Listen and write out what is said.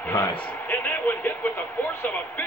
Nice. And that one hit with the force of a big.